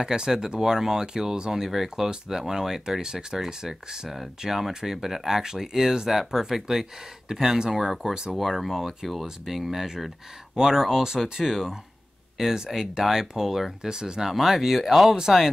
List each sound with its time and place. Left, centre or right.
0.0 s speech: centre
8.4 s speech: centre